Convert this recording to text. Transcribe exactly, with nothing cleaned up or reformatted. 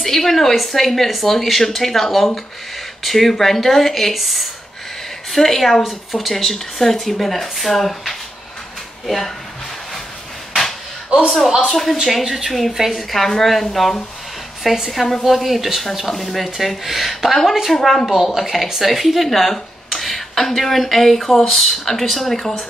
Even though it's thirty minutes long, it shouldn't take that long to render. It's thirty hours of footage into thirty minutes, so yeah. Also, I'll swap and change between face to camera and non-face to camera vlogging. It just depends what I'm in the mood to. But I wanted to ramble. Okay, so if you didn't know, I'm doing a course. I'm doing so many courses.